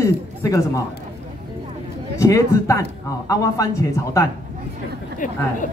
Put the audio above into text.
这个什么茄子蛋啊，啊我番茄炒蛋，哎。